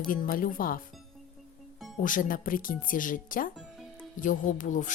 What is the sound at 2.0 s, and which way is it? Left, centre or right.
A woman's voice, left.